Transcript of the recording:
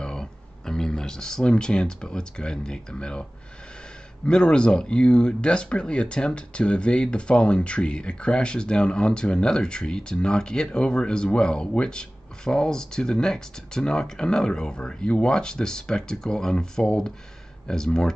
I mean, there's a slim chance, but let's go ahead and take the middle. Middle result. You desperately attempt to evade the falling tree. It crashes down onto another tree to knock it over as well, which falls to the next to knock another over. You watch this spectacle unfold as more